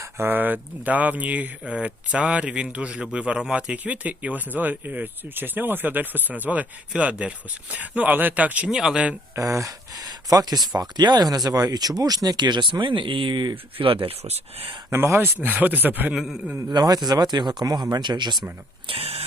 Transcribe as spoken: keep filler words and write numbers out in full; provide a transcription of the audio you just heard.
Е, давній е, цар, він дуже любив аромати і квіти, і ось назвали е, в честь нього Філадельфуса назвали Філадельфус. Ну, але так чи ні, але е, факт є факт. Я його називаю і чубушник, і жасмин, і Філадельфус. Намагаюсь назвати, намагаюсь називати його якомога менше жасмином.